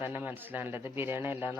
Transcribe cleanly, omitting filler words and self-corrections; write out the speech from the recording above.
തന്നെ മനസ്സിലാണല്ലോ ഇത് ബിരിയാണി അല്ല.